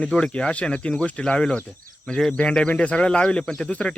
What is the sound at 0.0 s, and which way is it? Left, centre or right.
Speech, left.